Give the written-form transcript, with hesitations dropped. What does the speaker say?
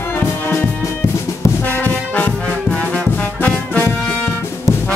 (no speech)